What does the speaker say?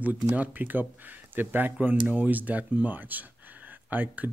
Would not pick up the background noise that much. I could.